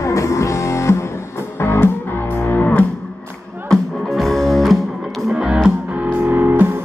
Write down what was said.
(no speech)